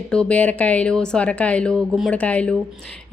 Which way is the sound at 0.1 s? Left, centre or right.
Centre.